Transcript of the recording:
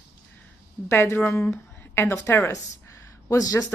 Bedroom end of terrace was just